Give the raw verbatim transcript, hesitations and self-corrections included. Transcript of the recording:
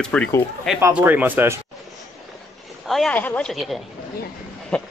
It's pretty cool. Hey, Pablo. It's a great mustache. Oh yeah, I had lunch with you today. Yeah.